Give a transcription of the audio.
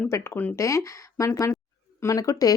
పెట్టుకుంటే మనకు.